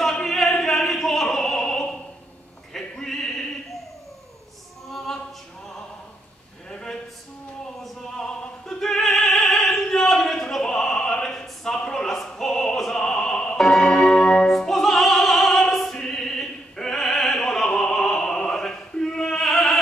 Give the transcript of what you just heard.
Sapiente amico che qui saggia e vezzosa, degna di trovare saprò la sposa. Sposarsi e non amare.